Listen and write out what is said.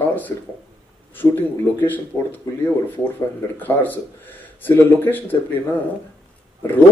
Cars இருக்கும். Shooting location போகிறதுக்குள்ளேயே ஒரு 400-500 cars. சில லொக்கேஷன்ஸ் எப்படின்னா